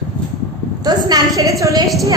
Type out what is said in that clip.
তো স্নান সেরে চলে এসেছি।